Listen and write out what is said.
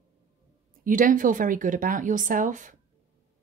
You don't feel very good about yourself.